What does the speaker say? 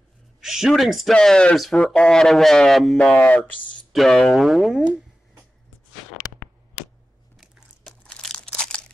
Shooting Stars for Ottawa, Mark Stone.